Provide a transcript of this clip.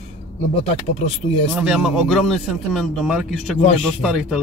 No bo tak po prostu jest. No, ja mam ogromny sentyment do marki, szczególnie do starych.